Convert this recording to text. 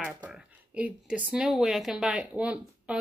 Diaper. There's no way I can buy one.